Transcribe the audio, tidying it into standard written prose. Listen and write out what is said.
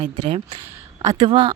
ಇದ್ದರೆ ಅಥವಾ.